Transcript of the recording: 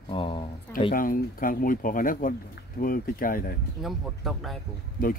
អូ ហើយខាងមួយប្រុសហ្នឹងគាត់ធ្វើកិច្ចការដែរ? ខ្ញុំរត់តុដែរពូ។ ដូច។